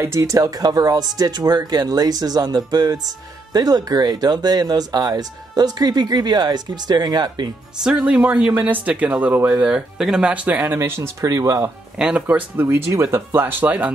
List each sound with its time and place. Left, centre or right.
0.2 s speech: right
7.8 s speech: centre; by 9.5 s right
9.5 s speech: centre
10.8 s speech: right
12.0 s speech: centre